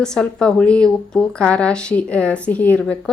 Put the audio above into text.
ಸ್ವಲ್ಪ ಹುಳಿ, ಉಪ್ಪು, ಖಾರ, ಸಿಹಿ ಇರಬೇಕು.